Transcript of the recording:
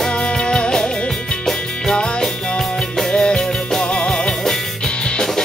Night, night, night,